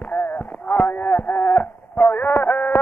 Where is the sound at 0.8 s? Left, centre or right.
Left.